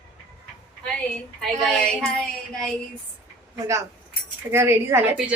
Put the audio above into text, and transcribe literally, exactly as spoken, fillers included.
Hi hi guys. Hi guys, बघा, सगळं ready झाले.